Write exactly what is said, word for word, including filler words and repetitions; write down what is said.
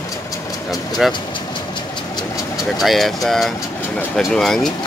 Dump truck rekayasa anak Banyuwangi.